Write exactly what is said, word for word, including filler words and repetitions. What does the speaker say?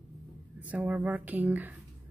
So we're working.